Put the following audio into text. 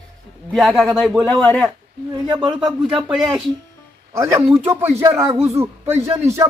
બે કાકા તાઈ બોલાવો અરે. એટલે બળુપા ગુજામ પડ્યા હશી. અલ્યા, હું ચો પૈસા રાખું છું? પૈસાનો હિસાબ.